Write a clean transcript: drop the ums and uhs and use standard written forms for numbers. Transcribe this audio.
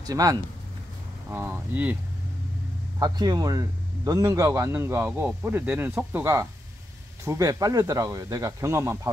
지만 이 바퀴움을 넣는 거하고 안 넣는 거하고 뿌리 내리는 속도가 2배 빠르더라고요. 내가 경험한.